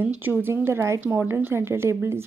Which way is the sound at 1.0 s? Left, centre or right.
Right.